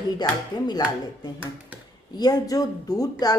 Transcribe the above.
दही डाल के मिला लेते हैं। यह जो दूध डाल